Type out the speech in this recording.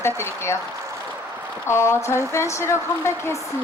부탁드릴게요. 저희 Fancy로 컴백했습니다.